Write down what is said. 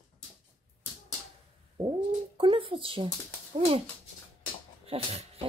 Oeh, knuffeltje. Kom hier. Ga.